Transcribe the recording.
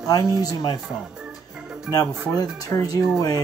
I'm using my phone. Now, before that deters you away,